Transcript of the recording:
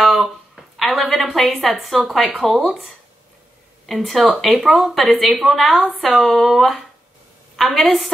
So I live in a place that's still quite cold until April, but it's April now, so I'm gonna